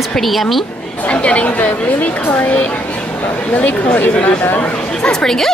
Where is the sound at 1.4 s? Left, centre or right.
Left.